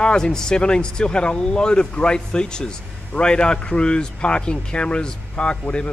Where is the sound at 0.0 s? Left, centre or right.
Centre.